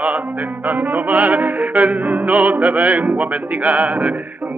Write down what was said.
Haces tanto mal, no te vengo a mendigar.